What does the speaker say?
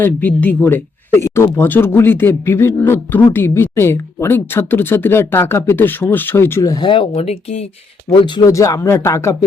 বৃদ্ধি করে। তো বছরগুলিতে বিভিন্ন ত্রুটি অনেক ছাত্রছাত্রীরা টাকা পেতে সমস্যা হয়েছিল। হ্যাঁ, অনেকেই বলছিল যে আমরা টাকা।